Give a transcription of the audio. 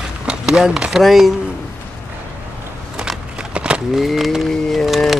Bien Dufresne. Puis.